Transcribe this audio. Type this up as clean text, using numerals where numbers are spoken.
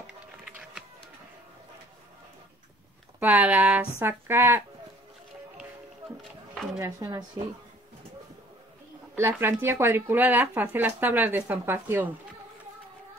Para sacar, mira, son así las plantillas cuadriculadas para hacer las tablas de estampación.